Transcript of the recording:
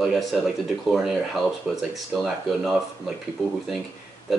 Like I said, like the dechlorinator helps, but it's like still not good enough. And like people who think that